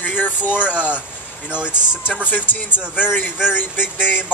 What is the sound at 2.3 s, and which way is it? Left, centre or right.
A man's voice, left.